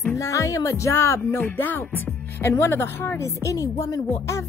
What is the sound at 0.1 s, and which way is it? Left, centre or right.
Speech, left.